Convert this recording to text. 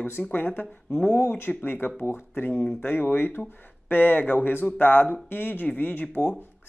50, multiplica por 38, pega o resultado e divide por